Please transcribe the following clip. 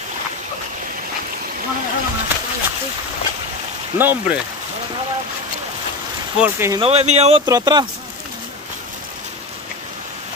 No, hombre. Porque si no venía otro atrás.